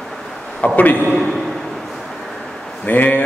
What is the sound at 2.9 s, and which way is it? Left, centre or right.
Speech, left.